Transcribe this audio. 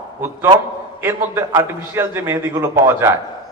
উত্তম। এর মধ্যে আর্টিফিশিয়াল যে মেহেদিগুলো পাওয়া যায়,